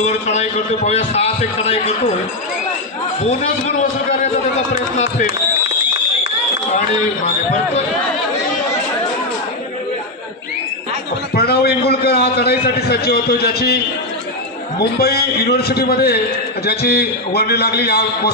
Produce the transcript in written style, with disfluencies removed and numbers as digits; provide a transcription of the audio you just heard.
वर चढाई करतो, पाहूया. साहस एक चढाई करतो, बोनस गुण वसूल करण्याचा त्याचा प्रयत्न असेल आणि मागे परतोय. प्रणव इंगुलकर हा चढाईसाठी सज्ज होतो, ज्याची मुंबई युनिव्हर्सिटीमध्ये ज्याची वर्णी लागली या.